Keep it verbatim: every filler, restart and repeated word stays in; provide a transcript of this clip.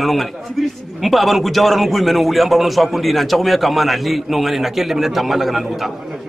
No ngani mpa banu ku jawara nu ku meno wuli am babanu so kundi na chakume kamana li no ngani na kelle mene tamala na nuta.